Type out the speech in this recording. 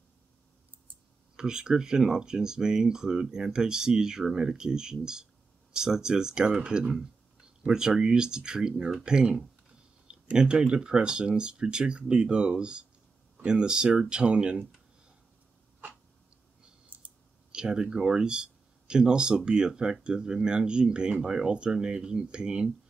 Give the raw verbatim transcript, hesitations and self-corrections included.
Prescription options may include anti-seizure medications, such as gabapentin, which are used to treat nerve pain. Antidepressants, particularly those in the serotonin categories, can also be effective in managing pain by alternating pain.